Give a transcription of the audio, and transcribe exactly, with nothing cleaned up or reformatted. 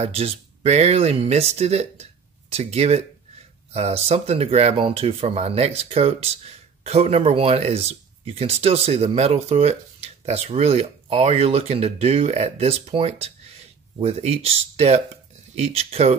I just barely misted it to give it uh, something to grab onto for my next coats. Coat number one is, you can still see the metal through it. That's really all you're looking to do at this point. With each step, each coat,